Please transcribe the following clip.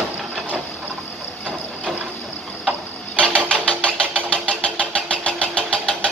(no speech)